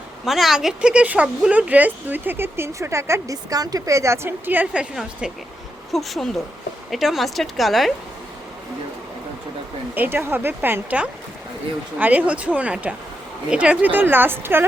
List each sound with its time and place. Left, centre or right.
0.3 s speech: centre
0.8 s speech: centre; by 3.3 s right
3.5 s a woman's voice: right; by 4.9 s centre
5.9 s speech: centre
9.9 s speech: right